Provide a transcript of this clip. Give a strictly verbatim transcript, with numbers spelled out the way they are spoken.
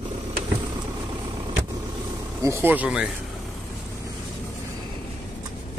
Ухоженный.